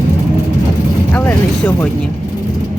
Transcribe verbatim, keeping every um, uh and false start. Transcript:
Але не сьогодні.